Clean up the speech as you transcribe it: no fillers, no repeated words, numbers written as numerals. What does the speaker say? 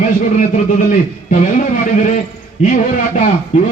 ರಮೇಶ್ ಗೌಡರ ನೇತೃತ್ವದಲ್ಲಿ ತಾವೆಲ್ಲರೂ ಮಾಡಿದಿರಿ. ಈ ಹೋರಾಟ.